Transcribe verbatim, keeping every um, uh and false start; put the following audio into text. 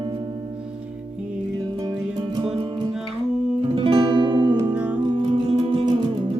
อยู่อย่างคนเหงา เหงา